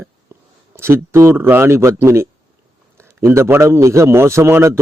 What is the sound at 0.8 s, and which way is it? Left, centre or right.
Speech, right.